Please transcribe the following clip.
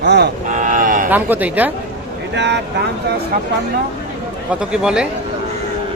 হ্যাঁ। দাম কত এটা? এটা দাম 56। কত কি বলে?